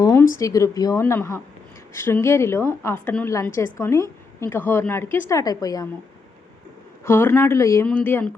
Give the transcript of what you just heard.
ఓం శ్రీ గురుభ్యో నమః. శృంగేరిలో afternoon lunch చేసుకొని ఇంకా హోర్నాడుకి స్టార్ట్ అయిపోయాము. హోర్నాడులో ఏముంది?